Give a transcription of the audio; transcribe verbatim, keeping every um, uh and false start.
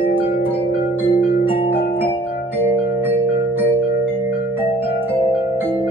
(no speech)